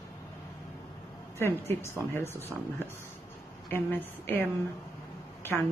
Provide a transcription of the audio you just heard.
5 tips för en hälsosam höst. MSM kan.